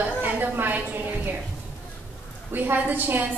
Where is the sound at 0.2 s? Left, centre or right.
Right.